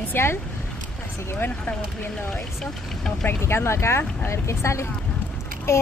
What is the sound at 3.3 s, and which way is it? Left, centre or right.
Speech, left.